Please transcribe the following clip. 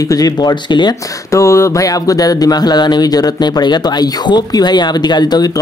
कुछ भी बॉट्स के लिए। तो भाई आपको ज़्यादा दिमाग लगाने की जरूरत नहीं पड़ेगा। तो I hope कि भाई यहाँ पे दिखा देता हूँ कि।